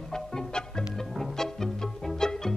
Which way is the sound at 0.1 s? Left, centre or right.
Centre.